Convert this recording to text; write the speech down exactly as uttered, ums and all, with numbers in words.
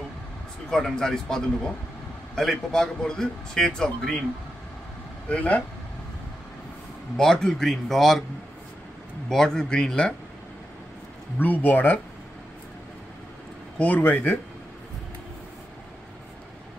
Silk cotton saris பார்த்துட்டு இருக்கோம். அதில் இப்போ பார்க்க போகிறது shades of green. இதில் bottle green, dark பாட்டில் க்ரீனில் ப்ளூ பார்டர், கோர்வை இது.